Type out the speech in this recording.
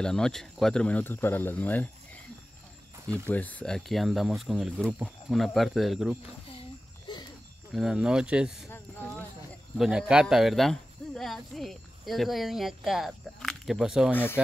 De la noche, 4 minutos para las 9. Y pues aquí andamos con el grupo, una parte del grupo. Buenas noches. Doña Cata, ¿verdad? Sí, yo soy Doña Cata. ¿Qué pasó, Doña Cata?